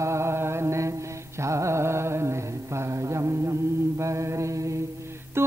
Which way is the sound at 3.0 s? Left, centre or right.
Right.